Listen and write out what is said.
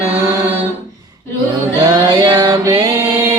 హృదయమే.